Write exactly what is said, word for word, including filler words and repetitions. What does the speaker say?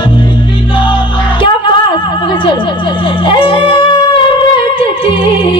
क्या बात। ओके चलो। ए।